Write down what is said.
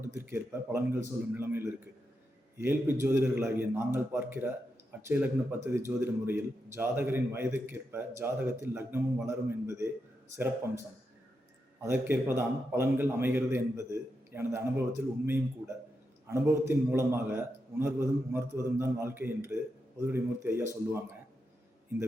ஓட்டத்திற்கேற்ப பலன்கள் சொல்லும் நிலைமையில் இருக்கு. ஏஎல்பி ஜோதிடர்களாகிய நாங்கள் பார்க்கிற அட்சய லக்ன பத்ததி ஜோதிட முறையில் ஜாதகரின் வயதுக்கேற்ப ஜாதகத்தில் லக்னமும் வளரும் என்பதே சிறப்பம்சம். அதற்கேற்பதான் பலன்கள் அமைகிறது என்பது எனது அனுபவத்தில் உண்மையும் கூட. அனுபவத்தின் மூலமாக உணர்வதும் உணர்த்துவதும் தான் வாழ்க்கை என்று பொதுவுடைமூர்த்தி ஐயா சொல்லுவாங்க. இந்த.